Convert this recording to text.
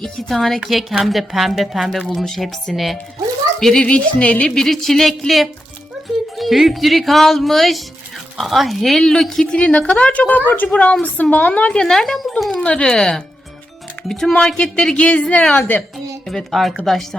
İki tane kek hem de pembe pembe bulmuş hepsini. Biri vişneli, biri çilekli. Hüptürük almış. Aa, Hello Kitty'li ne kadar çok abur cubur almışsın Banu Alya. Nereden buldun bunları? Bütün marketleri gezdin herhalde. Evet. Evet arkadaşlar.